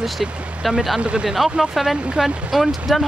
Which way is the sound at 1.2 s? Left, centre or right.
Centre.